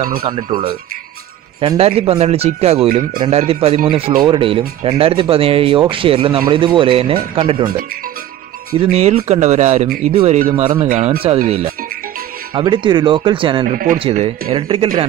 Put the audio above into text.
നമ്മൾ കണ്ടിട്ടുള്ളത്. 2012 ചിക്കാഗോയിലും 2013 ഫ്ലോറിഡയിലും 2017 യോർക്ക്ഷയറിലും നമ്മൾ ഇതുപോലെ തന്നെ കണ്ടിട്ടുണ്ട്. ഇത് നേരിൽ കണ്ടവരാരും ഇതുവരെ ഇത് മറന്നു കാണുവാൻ സാധ്യതയില്ല. അവിടുത്തെ ഒരു local channel report ചെയ്ത് ഇലക്ട്രിക്കൽ.